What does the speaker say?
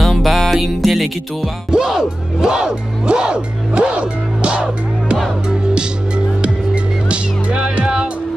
Samba intelectual.